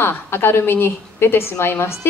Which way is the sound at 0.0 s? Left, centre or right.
Left.